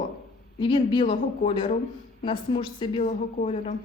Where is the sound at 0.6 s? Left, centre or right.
Centre.